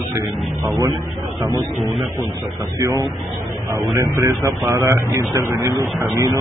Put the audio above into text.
En Pavones estamos con una contratación a una empresa para intervenir los caminos.